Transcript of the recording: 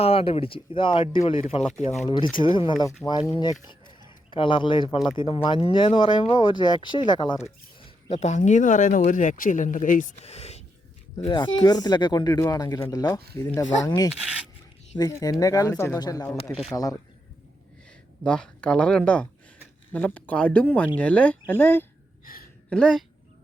ആണ്ട് പിടിച്ച്. ഇത് അടിപൊളി ഒരു പള്ളത്തിയാണ് നമ്മൾ പിടിച്ചത്. നല്ല മഞ്ഞ കളറിലെ ഒരു പള്ളത്തിന്റെ. മഞ്ഞ എന്ന് പറയുമ്പോൾ ഒരു രക്ഷയില്ല കളറ്. ഭംഗി എന്ന് പറയുന്ന ഒരു രക്ഷയില്ല എന്റെ ഗൈസ്. ഇത് അക്വേറിയത്തിലൊക്കെ കൊണ്ടിടുവാണെങ്കിലുണ്ടല്ലോ ഇതിന്റെ ഭംഗി. ഇത് എന്നെക്കാളും സന്തോഷമല്ല പള്ളത്തിയുടെ കളറ്. ഇതാ കളറ് കണ്ടോ, നല്ല കടും മഞ്ഞ അല്ലേ? അല്ലേ അല്ലേ?